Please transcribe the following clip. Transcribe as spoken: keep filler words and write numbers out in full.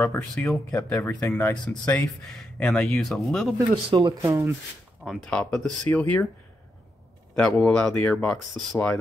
Rubber seal kept everything nice and safe, and I use a little bit of silicone on top of the seal here. That will allow the airbox to slide.